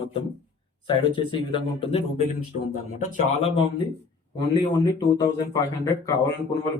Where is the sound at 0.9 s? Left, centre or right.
Centre.